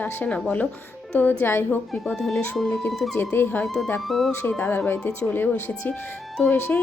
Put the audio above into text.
আসে না বলো? তো যাই হোক, বিপদ হলে শুনলে কিন্তু যেতেই হয়। তো দেখো সেই দাদার বাড়িতে চলেও এসেছি। তো এসেই।